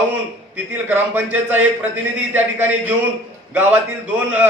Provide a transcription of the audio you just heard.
जाऊन तेथील ग्रामपंचायतचा एक प्रतिनिधी त्या ठिकाणी घेऊन गावातील दोन